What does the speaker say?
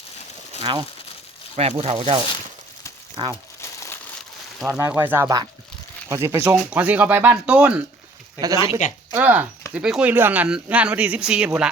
เอา แม่ผู้เฒ่าเจ้า เอา ทอนมาให้ข้อย 20 บาท ข้อยสิไปส่ง ข้อยสิเข้าไปบ้านต้น แล้วก็สิไป สิไปคุยเรื่องอันงานวันที่ 14 พุ้นละ